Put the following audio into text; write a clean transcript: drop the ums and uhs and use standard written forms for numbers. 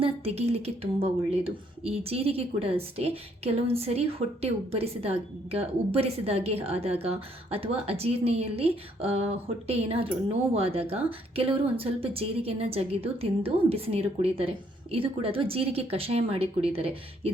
ತೆಗೀಲಿಕ್ಕೆ ತುಂಬ ಒಳ್ಳೆಯದು. ಈ ಜೀರಿಗೆ ಕೂಡ ಅಷ್ಟೇ, ಕೆಲವೊಂದು ಸರಿ ಹೊಟ್ಟೆ ಉಬ್ಬರಿಸಿದಾಗೆ ಆದಾಗ ಅಥವಾ ಅಜೀರ್ಣೆಯಲ್ಲಿ ಹೊಟ್ಟೆ ಏನಾದರೂ ನೋವಾದಾಗ ಕೆಲವರು ಒಂದು ಸ್ವಲ್ಪ ಜೀರಿಗೆಯನ್ನು ಜಗಿದು ತಿಂದು ಬಿಸಿನೀರು ಕುಡಿತಾರೆ. ಇದು ಕೂಡ, ಅಥವಾ ಜೀರಿಗೆ ಕಷಾಯ ಮಾಡಿ ಕುಡಿತಾರೆ. ಇದು.